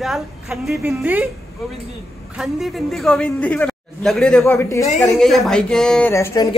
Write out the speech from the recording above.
खंदी बिंदी गोविंदी, खंदी बिंदी गोविंदी। दगड़ी देखो अभी टेस्ट करेंगे ये भाई के रेस्टोरेंट के।